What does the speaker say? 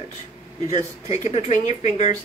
You just take it between your fingers.